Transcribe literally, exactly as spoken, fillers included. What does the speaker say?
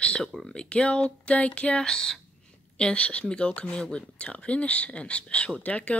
Silver Miguel diecast. And it says Miguel coming with metallic finish and special deco.